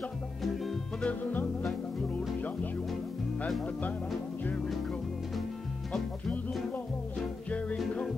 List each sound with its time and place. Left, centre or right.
1.0 s music: left